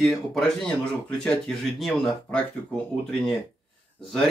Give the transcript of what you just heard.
Упражнения нужно включать ежедневно в практику утренней зарядки.